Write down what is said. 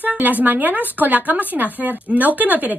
Las mañanas con la cama sin hacer. No que no tiene.